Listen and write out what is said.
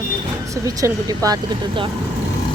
சுபிச்சன் குட்டி பார்த்துக்கிட்டு இருக்கான்.